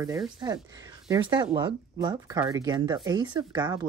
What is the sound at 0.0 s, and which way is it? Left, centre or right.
Speech, centre.